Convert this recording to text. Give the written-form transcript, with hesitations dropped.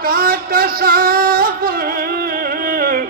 का तसव्वुर।